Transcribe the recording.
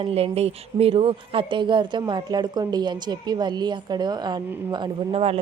లేండి, మీరు అత్తయ్య గారితో మాట్లాడుకోండి అని చెప్పి వల్లి అక్కడ ఉన్న వాళ్ళ.